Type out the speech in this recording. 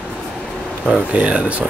Okay, yeah, this one.